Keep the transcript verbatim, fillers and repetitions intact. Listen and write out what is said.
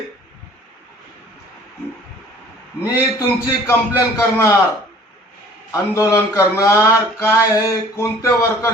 मी तुमची कंप्लेंट करणार, आंदोलन करणार. काय आहे, कोणते वर्कर?